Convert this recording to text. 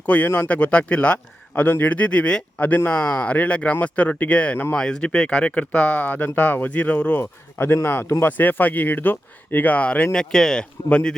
ಏನು ಅಂತ ಗೊತ್ತಾಗ್ತಿಲ್ಲ. ಅದೊಂದು ಹಿಡ್ದಿದ್ದೀವಿ. ಅದನ್ನು ಅರೇಳ ಗ್ರಾಮಸ್ಥರೊಟ್ಟಿಗೆ ನಮ್ಮ SDPI ಕಾರ್ಯಕರ್ತ ಆದಂತಹ ವಜೀರ್ ಅವರು ಅದನ್ನು ತುಂಬ ಸೇಫಾಗಿ ಹಿಡಿದು ಈಗ ಅರಣ್ಯಕ್ಕೆ ಬಂದಿದ್ದೀವಿ.